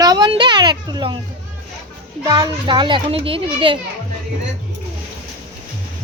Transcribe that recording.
লবণ দে আর একটু লঙ্কা। ডাল ডাল এখনই দিয়ে দিবি, দে।